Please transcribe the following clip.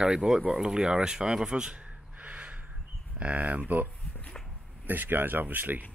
He bought a lovely RS5 off us. But this guy's obviously